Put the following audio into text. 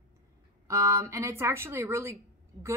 And it's actually a really good